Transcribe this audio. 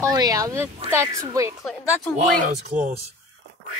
Oh yeah, that's way clear. That's way. Wow, that was close.